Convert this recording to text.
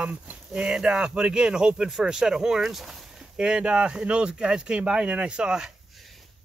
But again, hoping for a set of horns. And those guys came by, and then I saw